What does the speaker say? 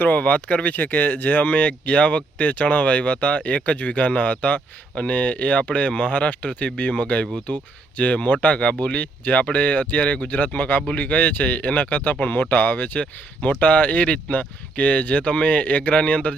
મિત્રો, વાત કરવી છે કે જે અમે ગયા વખતે ચણા વાવ્યા હતા, એક જ વીઘાના હતા અને એ આપણે મહારાષ્ટ્રથી બી મગાવ્યું હતું, જે મોટા કાબુલી, જે આપણે અત્યારે ગુજરાતમાં કાબુલી કહીએ છીએ એના કરતાં પણ મોટા આવે છે. મોટા એ રીતના કે જે તમે એગ્રાની અંદર.